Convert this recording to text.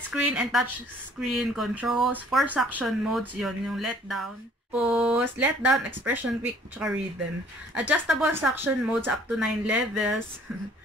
Screen and touch screen controls, 4 suction modes, yon yung let down. Post, let down, expression, quick, tsaka rhythm. Adjustable suction modes up to 9 levels.